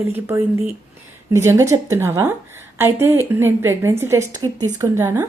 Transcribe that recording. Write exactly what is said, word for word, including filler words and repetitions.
వెలిగిపోయింది. నిజంగా చెప్తున్నావా? అయితే నేను pregnancy test kit తీసుకుని రానా?